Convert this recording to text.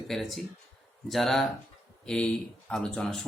পেরেছি। যারা এই আলোচনা।